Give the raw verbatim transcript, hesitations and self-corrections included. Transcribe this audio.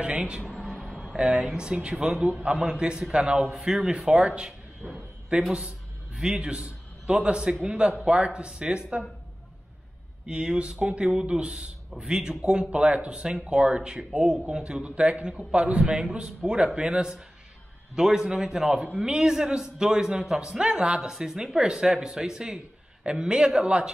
Gente, é, incentivando a manter esse canal firme e forte. Temos vídeos toda segunda, quarta e sexta. E os conteúdos, vídeo completo, sem corte ou conteúdo técnico para os membros por apenas dois reais e noventa e nove centavos. Míseros dois reais e noventa e nove centavos. Isso não é nada, vocês nem percebem isso aí, isso aí é meia latinha.